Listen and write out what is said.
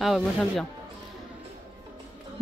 Ah ouais, moi j'aime bien.